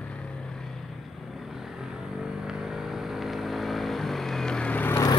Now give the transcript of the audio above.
(no speech)